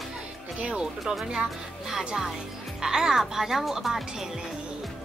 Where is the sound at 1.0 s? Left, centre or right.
Centre.